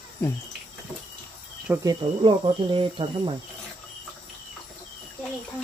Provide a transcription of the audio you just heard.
Ừ. Cho cái tổ lo có thể lên thằng mà.